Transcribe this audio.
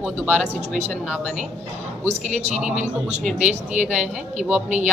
वो दोबारा सिचुएशन ना बने, उसके लिए चीनी मिल को कुछ निर्देश दिए गए हैं कि वो अपने।